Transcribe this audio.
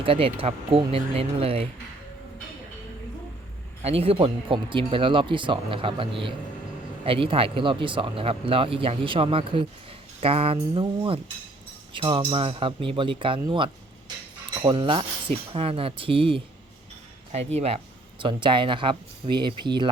ก็เด็ดครับกุ้งเน้นๆเลย อันนี้คือผลผมกินไปแล้วรอบที่2นะครับ อันนี้ ไอที่ถ่ายคือรอบที่2นะครับ แล้วอีกอย่างที่ชอบมากคือ การนวด ชอบมากครับ มีบริการนวด คนละ 15 นาที ใครที่แบบสนใจนะครับ VIP.